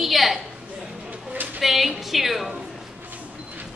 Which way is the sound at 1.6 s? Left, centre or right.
Centre.